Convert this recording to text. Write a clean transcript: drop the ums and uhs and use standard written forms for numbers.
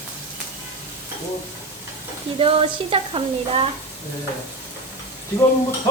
기도 시작합니다. 예. 지금부터.